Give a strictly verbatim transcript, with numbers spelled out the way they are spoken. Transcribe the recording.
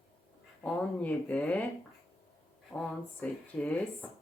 on yedi, on sekiz.